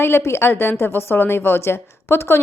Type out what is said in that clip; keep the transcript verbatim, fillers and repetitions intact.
Najlepiej al dente w osolonej wodzie. Pod koniec